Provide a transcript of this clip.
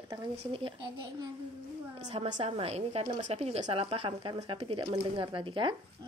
Tangannya sini ya. Sama-sama. Ini karena Mas Kapi juga salah paham kan? Mas Kapi tidak mendengar tadi kan?